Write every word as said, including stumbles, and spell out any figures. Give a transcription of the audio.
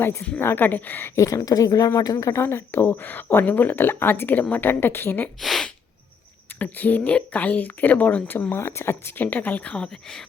By chance না কাটে, এখানে তো রেগুলার মাটন কাটা হয় না। তো অনি বললো তাহলে আজকের মাটনটা খেয়ে নে, খেয়ে নিয়ে কালকের বরঞ্চ মাছ আর চিকেনটা কাল খাওয়াবে।